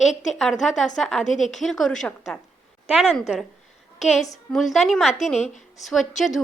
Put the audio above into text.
1 ते अर्धा तासाआधी देखील करू शकतात. त्यानंतर केस मुलतानी मातीने स्वच्छ.